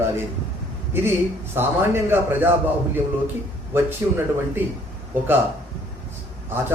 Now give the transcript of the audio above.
లేదు. ఇది సామాన్యంగా ప్రజాబాహుల్యంలోకి వచ్చి ఉన్నటువంటి ఒక.